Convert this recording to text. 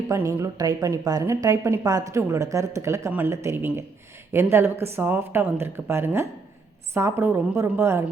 கண்டிப்பாக நீங்களும் ட்ரை பண்ணி பாருங்கள். ட்ரை பண்ணி பார்த்துட்டு உங்களோட கருத்துக்களை கமெண்டில் தெரிவிங்க. எந்த அளவுக்கு சாஃப்டாக வந்திருக்கு பாருங்கள். சாப்பிடவும் ரொம்ப ரொம்ப.